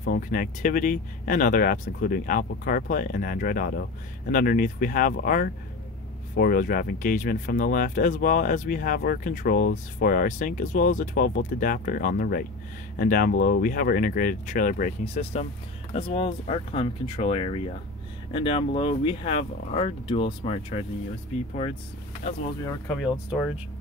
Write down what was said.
Phone connectivity and other apps including Apple CarPlay and Android Auto. And underneath we have our four-wheel drive engagement from the left, as well as we have our controls for our sync, as well as a 12-volt adapter on the right. And down below we have our integrated trailer braking system, as well as our climate control area. And down below we have our dual smart charging USB ports, as well as we have our cubbyhole storage.